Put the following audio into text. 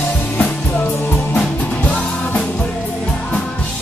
By the way.